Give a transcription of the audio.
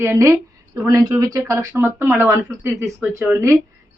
అండి. ఇప్పుడు నేను చూపించే కలెక్షన్ మొత్తం మళ్ళీ 150కి తీసుకొచ్చామండి.